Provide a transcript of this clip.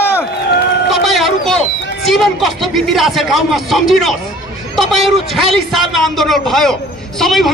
तपाईहरूको जीवन कस्तो बितिरहेछ गाउँमा सम्झिनुहोस्। तपाईहरू 46 सालमा आन्दोलन भयो, सबै।